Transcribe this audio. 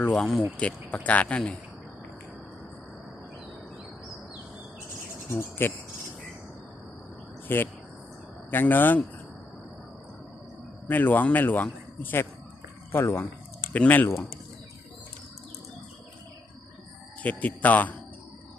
หลวงหมู่7ประกาศนั่นนี่ หมู่7เขต ยางเนิ้ง แม่หลวงแม่หลวง ไม่ใช่ พ่อหลวง เป็นแม่หลวง เขตติดต่อ